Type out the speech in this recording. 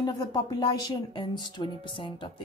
Of the population earns 20% of the